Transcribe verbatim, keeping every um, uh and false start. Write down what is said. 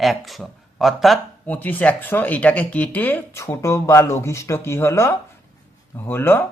একশো। অর্থাৎ পঁচিশ একশো, এইটাকে কেটে ছোট বা লঘিষ্ঠ কি হলো? হলো।